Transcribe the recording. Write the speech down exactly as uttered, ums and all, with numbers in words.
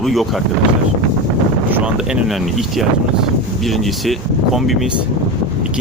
Yok arkadaşlar. Şu anda en önemli ihtiyacımız birincisi kombimiz,